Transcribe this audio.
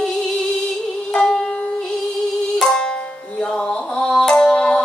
や。